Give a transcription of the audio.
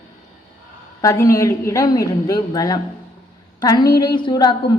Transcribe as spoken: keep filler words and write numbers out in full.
பதினேழு. இடமிருந்து வலம். தண்ணீரை சூடாக்கும்.